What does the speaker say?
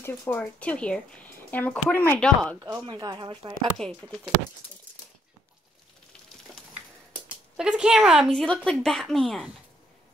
242 here, and I'm recording my dog. Oh my god, how much better. Okay, 53. Look at the camera, because he looked like Batman.